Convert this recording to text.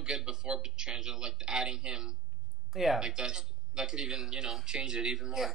Good before Pietrangelo, like adding him. Yeah. Like that could even, you know, change it even more.